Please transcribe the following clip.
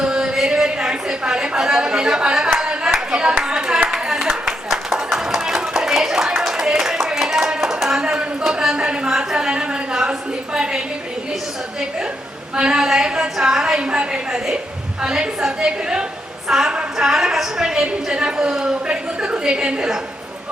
Very very thanks చెప్పాలి. పదాలను ఎలా పలకాలన్నా, ఎలా మాట్లాడాలన్నా, అసలు మనం ఒక దేశం నుండి ఒక దేశానికి వెళ్ళాలన్నా, ఒక ప్రాంతాన్ని ఇంకో ప్రాంతాన్ని మార్చాలన్నా మనకు కావాల్సింది ఇంపార్టెంట్. ఇప్పుడు ఇంగ్లీష్ సబ్జెక్ట్ మన లైఫ్లో చాలా ఇంపార్టెంట్ అది. అలాంటి సబ్జెక్టును సార్ మాకు చాలా కష్టపడి నేర్పించారు. నాకు ఒకటి గుర్తుకుంది, 10thలో.